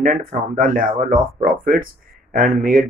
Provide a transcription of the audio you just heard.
From the level of profits and made.